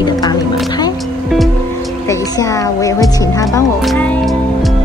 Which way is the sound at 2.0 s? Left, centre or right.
Centre.